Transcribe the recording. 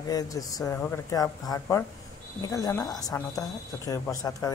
जिससे होकर के आप घाट पर निकल जाना आसान होता है, क्योंकि बरसात का।